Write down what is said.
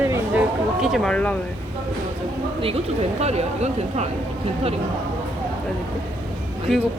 쌤이 이제 그거 끼지 말라며. 맞아. 근데 이것도 dental이야. 이건 dental 아니야? Dental인가? 아닐걸? 그리고.